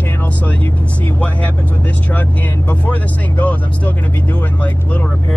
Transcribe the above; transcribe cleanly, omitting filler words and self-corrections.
Channel so that you can see what happens with this truck. And before this thing goes, I'm still going to be doing like little repairs.